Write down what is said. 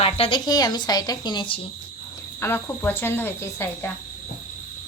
পাড়টা দেখেই আমি শাড়িটা কিনেছি, আমার খুব পছন্দ হয়েছে এই শাড়িটা।